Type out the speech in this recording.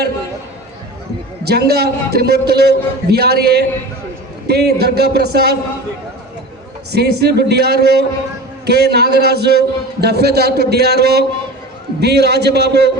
Janga Trimurthulu VRA, T Durgaprasad CC to DRO, K Nagaraju Dafedar to DRO, B Rajababu.